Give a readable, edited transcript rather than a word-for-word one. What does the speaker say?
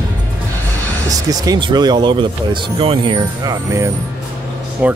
This game's really all over the place. I'm going here. Oh, man. More.